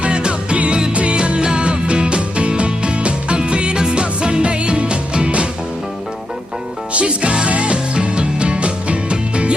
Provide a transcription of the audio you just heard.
Of beauty and love, and Venus was her name. She's got it.